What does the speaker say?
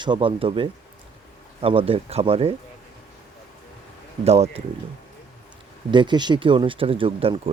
সবান্ধবে আমাদের খামারে দাওয়াত রইল। দেখে শিখে অনুষ্ঠানে যোগদান করুন।